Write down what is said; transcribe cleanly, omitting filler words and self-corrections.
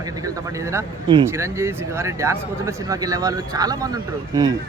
ఎందుకు వెళ్తామండి? ఏదైనా చిరంజీవి గారి డ్యాన్స్ కోసమే సినిమాకి వెళ్ళే వాళ్ళు చాలా మంది ఉంటారు.